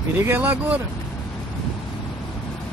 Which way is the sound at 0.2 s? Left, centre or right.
Right.